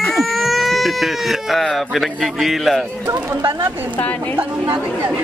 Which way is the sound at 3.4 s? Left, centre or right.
Right.